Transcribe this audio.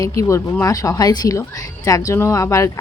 কি বলবো, মা সহায় ছিল, যার জন্য আবার।